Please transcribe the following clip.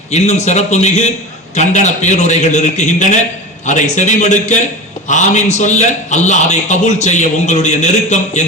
இன்னும் சிறப்புமிகு கண்டன பேருரைகள் இருக்கின்றன. அதை செவிமடுக்க, ஆமீன் சொல்ல, அல்லாஹ் அதை கபூல் செய்ய உங்களுடைய நெருக்கம்.